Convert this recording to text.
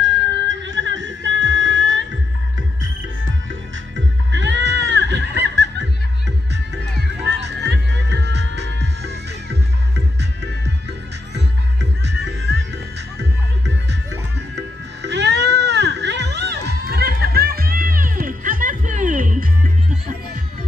Ayo habiskan. Ayo. 14-7. Ayo, ayo, keren sekali. Apa sih?